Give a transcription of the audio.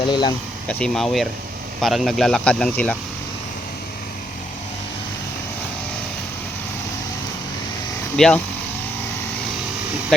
Dali lang kasi mawer. Parang naglalakad lang sila. Diyaw.